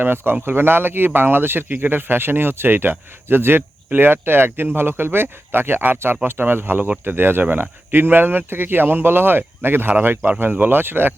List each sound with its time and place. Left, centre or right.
0.0 s speech: right